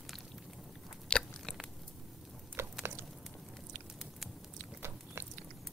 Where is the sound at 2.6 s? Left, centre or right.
Right.